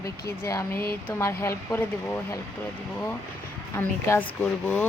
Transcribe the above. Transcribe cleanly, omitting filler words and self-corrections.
কি যে আমি তোমার হেল্প করে দিব, হেল্প করে দিব, আমি কাজ করব।